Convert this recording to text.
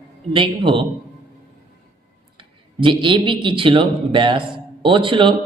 দেখব যে এবি কি ছিল? ব্যাস, ও ছিল।